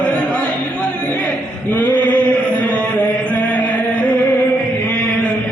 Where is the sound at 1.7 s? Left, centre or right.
Centre.